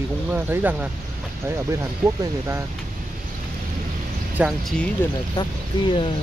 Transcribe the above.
Cũng thấy rằng là đấy, ở bên Hàn Quốc đây người ta trang trí rồi là các cái.